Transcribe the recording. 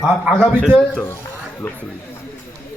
আর আগামীতে।